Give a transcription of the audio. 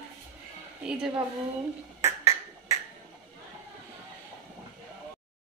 এই যে বাবু।